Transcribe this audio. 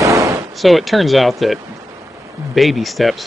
So it turns out that baby steps.